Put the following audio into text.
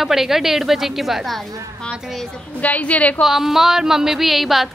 पड़ेगा 1:30 बजे के बाद। 5 बजे से। गाइस ये देखो अम्मा और मम्मी भी यही बात।